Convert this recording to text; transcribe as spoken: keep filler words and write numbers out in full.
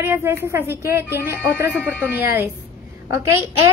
Varias veces, así que tiene otras oportunidades. ¿Ok?